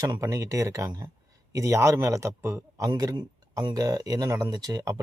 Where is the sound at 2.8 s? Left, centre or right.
Right.